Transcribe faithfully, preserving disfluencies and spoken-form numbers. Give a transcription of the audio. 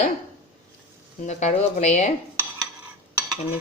இந்த கருவேப்பிலையை.